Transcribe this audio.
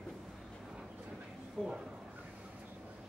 4.